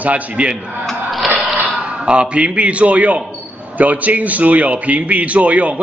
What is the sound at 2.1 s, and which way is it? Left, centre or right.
A man's voice, right.